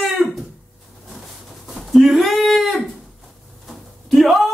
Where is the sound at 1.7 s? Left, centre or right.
Centre.